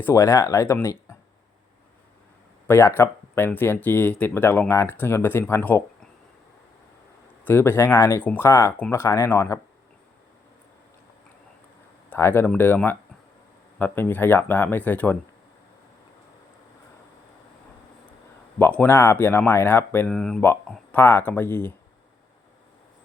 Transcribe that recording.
สวยๆนะฮะไร้ตำหนิ ประหยัดครับ เป็น CNG ติดมาจากโรงงานเครื่องยนต์เบนซิน1,600ซื้อไปใช้งานนี่คุ้มค่าคุ้มราคาแน่นอนครับ ท้ายก็เดิมๆฮะ รถไม่มีขยับนะฮะไม่เคยชน เบาะคู่หน้าเปลี่ยนมาใหม่นะครับ เป็นเบาะผ้ากำมะหยี่